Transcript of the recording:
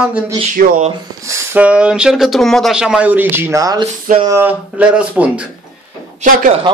M-am gândit și eu să încerc într-un mod așa mai original să le răspund. Așa că am